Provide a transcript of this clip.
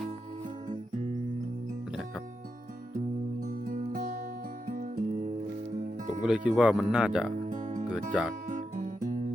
เนี่ยครับ ผมก็เลยคิดว่ามันน่าจะเกิดจาก